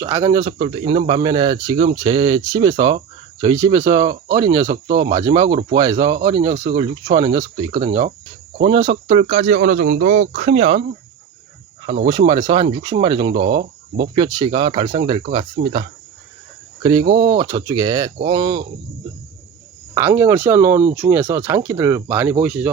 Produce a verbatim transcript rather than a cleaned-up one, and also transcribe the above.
작은 녀석들도 있는 반면에 지금 제 집에서, 저희 집에서 어린 녀석도 마지막으로 부화해서 어린 녀석을 육추하는 녀석도 있거든요. 그 녀석들까지 어느 정도 크면 한 오십 마리에서 한 육십 마리 정도 목표치가 달성될 것 같습니다. 그리고 저쪽에 꽁 안경을 씌워 놓은 중에서 장기들 많이 보이시죠?